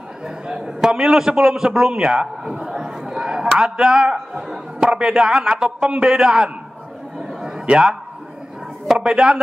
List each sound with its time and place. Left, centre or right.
0.5 s a man's voice: centre
7.6 s a man's voice: centre
8.9 s a man's voice: centre